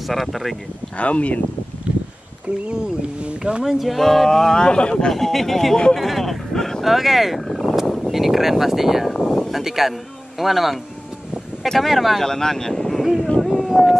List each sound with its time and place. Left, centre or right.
0.0 s speech: centre
0.9 s speech: left
1.9 s a sound: right
2.7 s speech: right
3.6 s speech: centre
4.6 s speech: left
5.0 s speech: centre
6.8 s speech: centre
11.8 s speech: centre
12.3 s speech: centre
13.4 s a sound: centre